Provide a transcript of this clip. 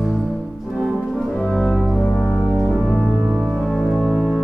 (no speech)